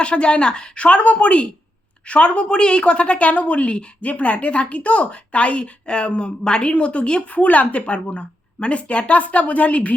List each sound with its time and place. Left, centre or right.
0.0 s a woman's voice: left